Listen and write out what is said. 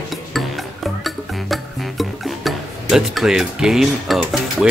Let's play a game of Where.